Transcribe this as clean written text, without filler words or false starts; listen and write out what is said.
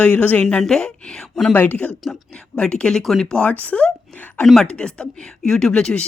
ఈరోజు ఏంటంటే మనం బయటికి వెళ్తున్నాం. బయటికి వెళ్ళి కొన్ని పాట్స్ అండ్ మట్టి తెస్తాం. యూట్యూబ్లో చూసి.